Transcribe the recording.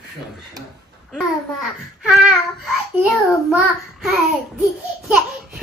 妈妈好，妈。